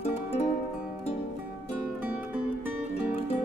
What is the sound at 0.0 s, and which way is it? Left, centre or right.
Music, centre.